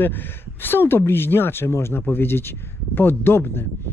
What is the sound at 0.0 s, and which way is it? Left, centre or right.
Speech, left.